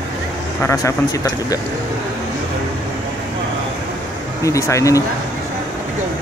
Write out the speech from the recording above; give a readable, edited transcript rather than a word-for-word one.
Karena 7 seater juga. Ini desainnya nih.